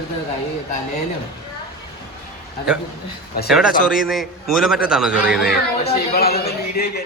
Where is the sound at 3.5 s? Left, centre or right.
Centre.